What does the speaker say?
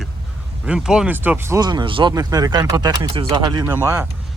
Він повністю обслужений, жодних нарікань по техніці взагалі немає.